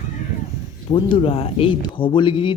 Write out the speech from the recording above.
বন্ধুরা, এই ধবলগিরি।